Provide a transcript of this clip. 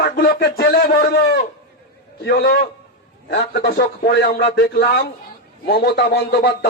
গুলোকে জেলে ভরবো। কি হলো? এক দশক পরে আমরা দেখলাম মমতা বন্দ্যোপাধ্যায়।